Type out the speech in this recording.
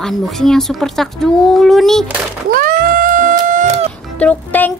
Unboxing yang Super Truck dulu nih. Wow, truk tank.